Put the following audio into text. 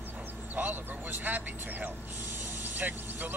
Oliver was happy to help. Take the